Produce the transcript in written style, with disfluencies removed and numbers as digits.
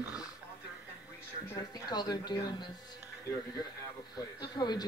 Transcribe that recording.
But I think all they're doing is You know, if you're going to have a place, they'll probably just.